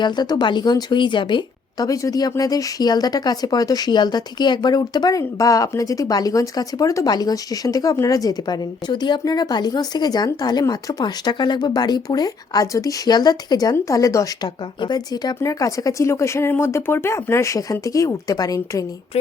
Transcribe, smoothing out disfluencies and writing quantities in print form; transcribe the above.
শিয়ালদা তো বালিগঞ্জ হয়েই যাবে। তবে যদি আপনাদের শিয়ালদাটা কাছে পড়ে তো শিয়ালদা থেকে একবারে উঠতে পারেন, বা আপনার যদি বালিগঞ্জ কাছে পড়ে তো বালিগঞ্জ স্টেশন থেকেও আপনারা যেতে পারেন। যদি আপনারা বালিগঞ্জ থেকে যান তাহলে মাত্র 5 টাকা লাগবে বারুইপুরে, আর যদি শিয়ালদা থেকে যান তাহলে 10 টাকা। এবার যেটা আপনার কাছাকাছি লোকেশনের মধ্যে পড়বে আপনারা সেখান থেকেই উঠতে পারেন ট্রেনে।